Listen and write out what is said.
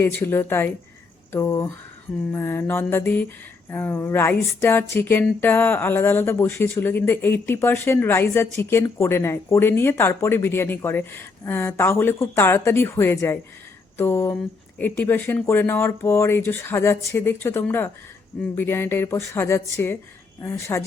চেয়েছিল তাই। তো নন্দাদি রাইসটা চিকেনটা আলাদা আলাদা বসিয়েছিল, কিন্তু 80% রাইস আর চিকেন করে নেয়, করে নিয়ে তারপরে বিরিয়ানি করে, তাহলে খুব তাড়াতাড়ি হয়ে যায়। তো 80% করে নেওয়ার পর এই যে সাজাচ্ছে, দেখছো তোমরা, বিরিয়ানিটা এরপর সাজাচ্ছে, সাজিয়ে।